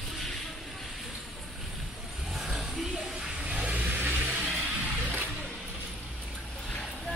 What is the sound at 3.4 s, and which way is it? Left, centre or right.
Vehicle, right.